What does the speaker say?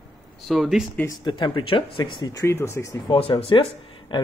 So this is the temperature, 63 to 64 Celsius, and